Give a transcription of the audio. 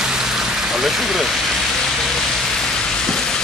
Alles ҫукрах.